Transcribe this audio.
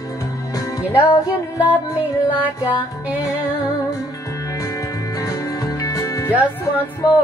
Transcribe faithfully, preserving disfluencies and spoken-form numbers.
You know you love me like I am. Just once more.